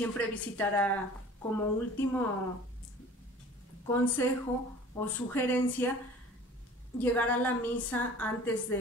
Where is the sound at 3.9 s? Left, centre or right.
Centre.